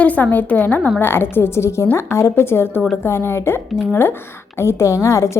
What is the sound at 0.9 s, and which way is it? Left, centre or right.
A woman's voice, left.